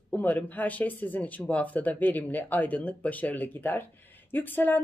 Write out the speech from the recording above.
Umarım her şey sizin için bu haftada verimli, aydınlık, başarılı gider. Yükselen